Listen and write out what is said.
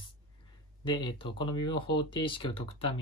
で、この微分方程式を解くため